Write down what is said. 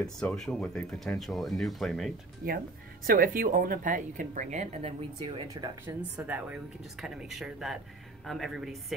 Get social with a potential new playmate. Yep. So if you own a pet, you can bring it, and then we do introductions, so that way we can just kind of make sure that everybody's safe.